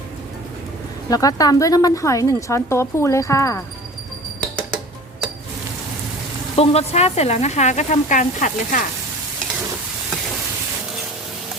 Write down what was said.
แล้วก็ตามด้วยน้ำมันหอย1ช้อนโต๊ะพูนเลยค่ะ ปรุงรสชาติเสร็จแล้วนะคะ ก็ทำการผัดเลยค่ะ